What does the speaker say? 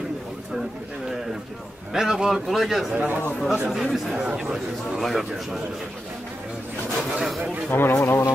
Evet. Merhaba, kolay gelsin. Nasılsınız, iyi misiniz? Allah yardımcınız olsun. Aman aman aman.